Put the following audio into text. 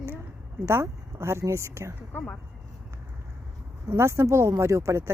Да, гарнюське. Комар. У нас не було в Маріуполі.